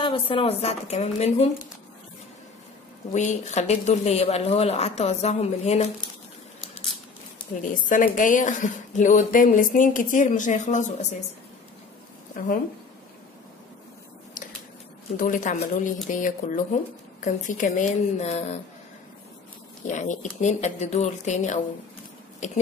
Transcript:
بس أنا وزعت كمان منهم وخليت دول ليا بقى، اللي هو لو قعدت اوزعهم من هنا للسنة الجاية لقدام لسنين كتير مش هيخلصوا أساسا. اهم دول اتعملوا لي هديه كلهم. كان في كمان يعني اتنين قد دول تاني أو اتنين.